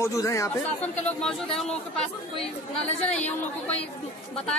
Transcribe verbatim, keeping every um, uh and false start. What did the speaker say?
मौजूद है यहाँ पे, प्रशासन के लोग मौजूद हैं, उन लोगों के पास कोई नॉलेज नहीं है, उन लोगों को कोई बताया।